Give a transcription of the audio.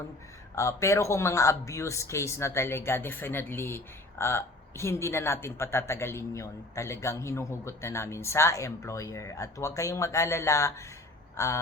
Pero kung mga abuse case na talaga, definitely, hindi na natin patatagalin yon. Talagang hinuhugot na namin sa employer. At huwag kayong mag-alala.